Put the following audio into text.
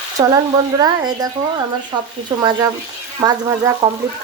চলেন বন্ধুরা, এই দেখো আমার সব কিছু মাছ ভাজা কমপ্লিট।